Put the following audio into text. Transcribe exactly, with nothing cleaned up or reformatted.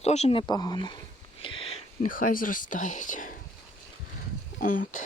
Теж непогано. Нехай зростають. От.